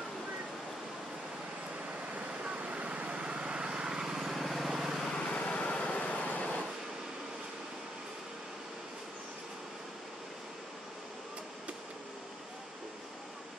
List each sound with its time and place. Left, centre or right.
2.1 s vehicle: right; by 5.1 s centre
5.4 s vehicle: left